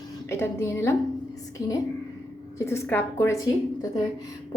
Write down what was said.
এটা দিয়ে নিলাম স্কিনে, যেহেতু স্ক্রাব করেছি তাতে।